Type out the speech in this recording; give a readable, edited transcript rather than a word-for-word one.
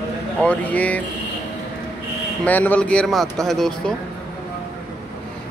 और ये manual gear में आता है दोस्तों।